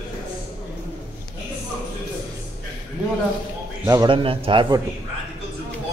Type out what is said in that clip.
ഇതാ ഇവിടെ തന്നെ ചായപ്പെട്ടു.